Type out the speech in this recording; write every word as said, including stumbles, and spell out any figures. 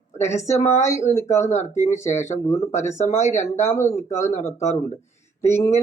രഹസ്യമായി ഒരു നിക്കാഹ് നടത്തിയതിന് ശേഷം വീണ്ടും പരസ്യമായി രണ്ടാമത് നിക്കാഹ് നടത്താറുണ്ട്. അപ്പൊ ഇങ്ങനെ.